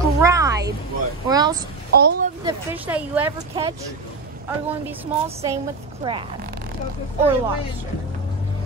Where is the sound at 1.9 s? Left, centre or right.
Right.